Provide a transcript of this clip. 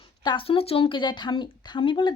তা শুনে চমকে যায় ঠাম্মি। ঠাম্মি বলে,